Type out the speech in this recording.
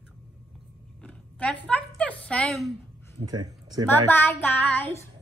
That's like the same. Okay, say bye. Bye-bye, guys.